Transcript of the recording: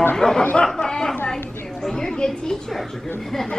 That's how you do it. Well, you're a good teacher. That's a good one.